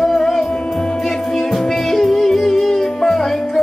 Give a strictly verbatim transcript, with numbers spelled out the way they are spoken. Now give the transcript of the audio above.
If you'd be my girl.